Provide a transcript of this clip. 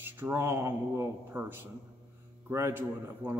Strong-willed person, graduate of one